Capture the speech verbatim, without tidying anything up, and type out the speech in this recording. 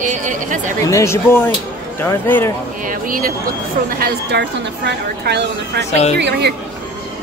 It, it has everybody. And there's your boy, Darth Vader. Yeah, we need to look for one that has Darth on the front or Kylo on the front. So, Wait, here we go, right here.